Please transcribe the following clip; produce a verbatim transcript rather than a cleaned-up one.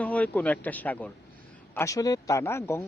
হয় কোনো একটা সাগর, আসলে তা না। গঙ্গা।